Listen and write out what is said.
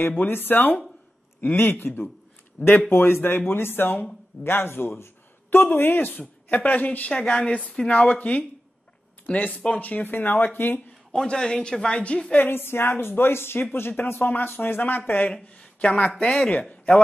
Ebulição, líquido. Depois da ebulição, gasoso. Tudo isso é para a gente chegar nesse final aqui, nesse pontinho final aqui, onde a gente vai diferenciar os dois tipos de transformações da matéria. Que a matéria, ela